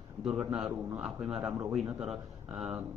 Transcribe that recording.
दुर्घटनाहरू हुनु आफैमा राम्रो होइन, तर।